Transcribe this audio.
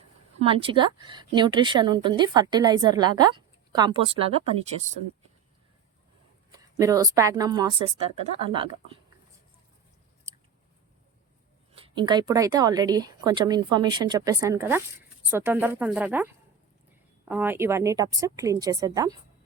మంచిగా న్యూట్రిషన్ ఉంటుంది, ఫర్టిలైజర్ లాగా, కాంపోస్ట్ లాగా పనిచేస్తుంది. మీరు స్పాగ్నమ్ మాస్ వేస్తారు కదా అలాగా. ఇంకా ఇప్పుడైతే ఆల్రెడీ కొంచెం ఇన్ఫర్మేషన్ చెప్పేశాను కదా, సో తొందర తొందరగా ఇవన్నీ టబ్స్ క్లీన్ చేసేద్దాం.